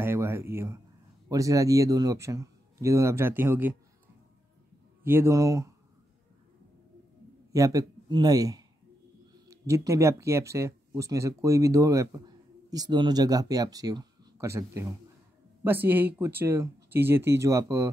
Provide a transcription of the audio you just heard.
है वह ये, और इसके साथ ये दोनों ऑप्शन, ये दोनों आप चाहते होंगे, ये दोनों यहाँ पे नए जितने भी आपकी ऐप्स है उसमें से कोई भी दो ऐप इस दोनों जगह पे आप सेव कर सकते हो। बस यही कुछ चीज़ें थी जो आप।